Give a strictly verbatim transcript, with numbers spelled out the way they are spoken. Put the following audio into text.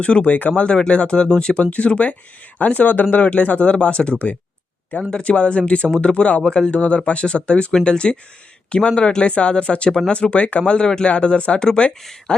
रुपये, कमाल दर भेटले सात हजार दोनशे पंचवीस रुपये आणि सर्वात दर भेटले सात हजार बासष्ट रुपये. त्यानंतरची बाजार समिती समुद्रपूर, आवक आली दोन हजार पाचशे सत्तावीस क्विंटलची. किमान दर भेटले सहा हजार सातशे पन्नास रुपये, कमाल दर भेटले आठ हजार साठ रुपये. आणि.